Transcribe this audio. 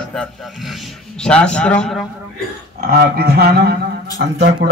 శాస్త్రం ఆ విధానం అంతా కూడా.